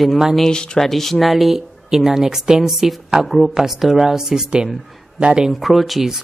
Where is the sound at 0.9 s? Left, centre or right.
Centre.